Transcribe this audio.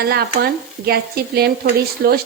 याला आपण गॅसची फ्लेम थोडी स्लो.